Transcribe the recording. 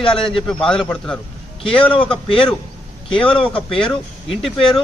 కాలేదని చెప్పి బాధలు పడుతున్నారు. కేవలం ఒక పేరు, ఇంటి పేరు.